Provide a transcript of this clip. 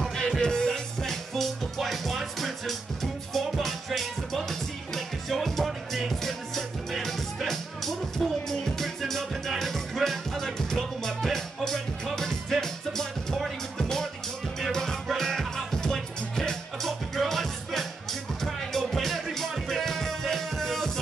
And it's ice pack full of white wine spritzers, rooms for my drains, some other cheap liquors. Yo, I'm running things when the sense of man of respect. Well, the full moon brings another night of regret. I like to double my bet, already covered in debt. Supply the party with the Marley, tell the mirror I'm red. I hop a flight to Phuket, I fuck a girl I just met. People crying away, everybody down.